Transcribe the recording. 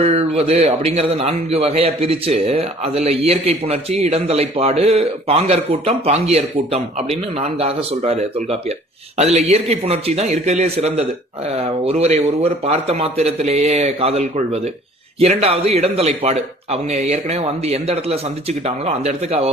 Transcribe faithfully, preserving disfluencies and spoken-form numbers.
கொள்வது அப்படிங்கறத நான்கு வகையா பிரிச்சு அதுல இயற்கை புணர்ச்சி, இடந்தலைப்பாடு, பாங்கர் கூட்டம், பாங்கியர் கூட்டம் அப்படின்னு நான்காக சொல்றாரு தொல்காப்பியர். அதுல இயற்கை புணர்ச்சி தான் இருக்கிறதுலே சிறந்தது. ஒருவரை ஒருவர் பார்த்த மாத்திரத்திலேயே காதல் கொள்வது. இரண்டாவது இடந்தலைப்பாடு, அவங்க ஏற்கனவே வந்து எந்த இடத்துல சந்திச்சுக்கிட்டாங்களோ அந்த இடத்துக்கு.